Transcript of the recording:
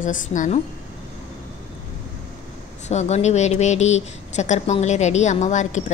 చేసేస్తున్నాను. సో అగోండి, వేడి వేడి చక్కెర పొంగలి రెడీ. అమ్మవారికి.